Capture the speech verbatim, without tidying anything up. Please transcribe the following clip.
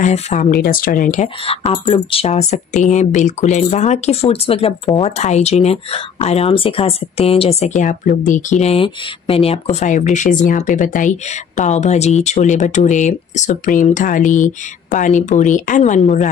है, family restaurant है, आप लोग जा सकते हैं बिल्कुल। एंड वहाँ के फूड्स वगैरह बहुत हाइजीन है, आराम से खा सकते हैं। जैसा कि आप लोग देख ही रहे हैं, मैंने आपको फाइव डिशेस यहाँ पे बताई, पाव भाजी, छोले भटूरे, सुप्रीम थाली, पानी पूरी and one more.